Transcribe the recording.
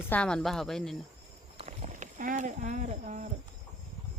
सामान भावा बहिणीनं. R R R.